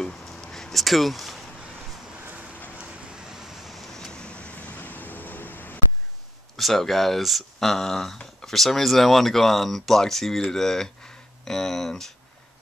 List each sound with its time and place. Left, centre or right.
0.0 s a sound: centre
2.8 s vehicle: right
3.3 s vehicle: centre; by 5.8 s left
6.5 s speech: centre